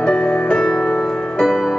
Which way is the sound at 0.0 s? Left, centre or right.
Centre.